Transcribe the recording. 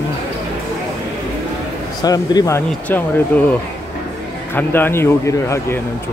사람들이 많이 있죠. 아무래도 간단히 요기를 하기에는.